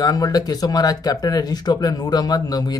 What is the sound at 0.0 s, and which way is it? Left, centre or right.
Speech, left.